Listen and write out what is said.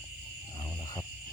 เอาละครับ